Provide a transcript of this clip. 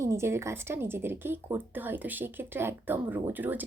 নিজেদের কাজটা নিজেদেরকেই করতে হয়। তো সেক্ষেত্রে একদম রোজ রোজ।